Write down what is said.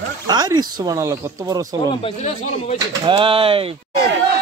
আরে সুবহানাল্লাহ, কত বড় সলম। এই।